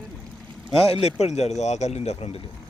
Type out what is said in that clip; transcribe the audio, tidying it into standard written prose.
ആ ഇല്ല, ഇപ്പോഴും ചാടുന്നു ആ കല്ലിന്റെ ഫ്രണ്ടിൽ.